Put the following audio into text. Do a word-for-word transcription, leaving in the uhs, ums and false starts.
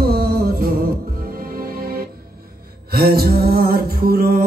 হেজাৰ ফুলৰ।